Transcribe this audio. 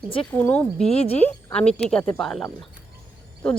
যে কোনো বীজই আমি টিকাতে পারলাম না। তো।